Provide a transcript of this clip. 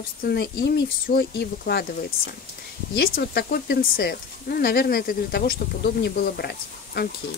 Собственно, ими все и выкладывается. Есть вот такой пинцет. Ну, наверное, это для того, чтобы удобнее было брать. Окей.